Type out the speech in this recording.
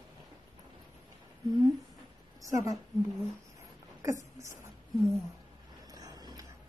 Sarap, boy. Kasi sarap mo.